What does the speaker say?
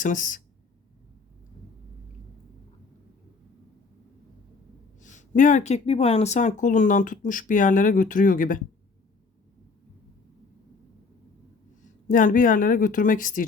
Bir erkek bir bayanı sanki kolundan tutmuş bir yerlere götürüyor gibi. Yani bir yerlere götürmek isteyecek.